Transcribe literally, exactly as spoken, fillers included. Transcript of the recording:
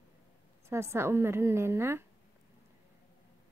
Saasaa u marineynaa.